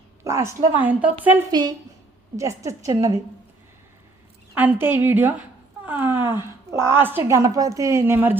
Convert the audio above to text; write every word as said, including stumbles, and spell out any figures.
లాస్ట్లో మా ఆయనతో ఒక సెల్ఫీ, జస్ట్ చిన్నది, అంతే ఈ వీడియో. లాస్ట్ గణపతి నిమజ్జనం.